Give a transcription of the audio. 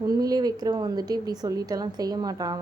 உண்மையிலே வைக்கிறவன் வந்துட்டு இப்படி சொல்லிட்டெல்லாம் செய்ய மாட்டான்.